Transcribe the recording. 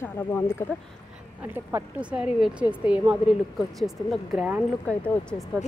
చాలా బాగుంది కదా. అంటే పట్టు శారీ వేర్ చేస్తే ఏ మాదిరి లుక్ వచ్చేస్తుందో, గ్రాండ్ లుక్ అయితే వచ్చేస్తుంది.